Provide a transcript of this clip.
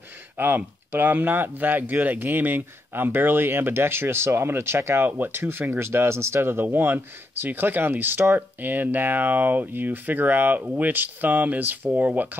But I'm not that good at gaming. I'm barely ambidextrous, so I'm going to check out what two fingers does instead of the one. So you click on the start, and now you figure out which thumb is for what color.